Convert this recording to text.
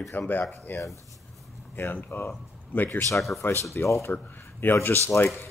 Come back and make your sacrifice at the altar. You know, just like